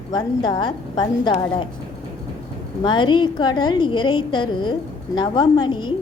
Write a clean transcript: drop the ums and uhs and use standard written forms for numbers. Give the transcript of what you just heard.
வந்தார் பந்தாட. மறிகடல் இரைதரு நவமணி.